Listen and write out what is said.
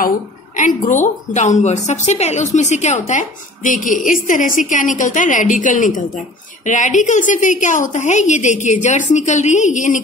And grow downward. सबसे पहले उसमें से क्या होता है, देखिए इस तरह से क्या निकलता है, रेडिकल निकलता है। रेडिकल से फिर क्या होता है, ये देखिए जड़्स निकल रही है, ये।